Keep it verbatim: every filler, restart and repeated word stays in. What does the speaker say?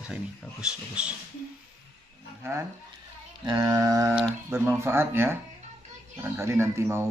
Ini bagus, bagus. Mudah-mudahan uh, bermanfaat ya. Barangkali nanti mau.